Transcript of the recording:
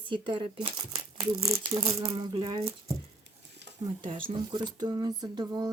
Therapy люблять його, замовляють. Ми теж ним користуємось з задоволенням.